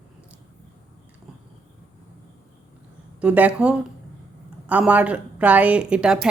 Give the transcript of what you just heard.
তো দেখো আমার প্রায় এটা।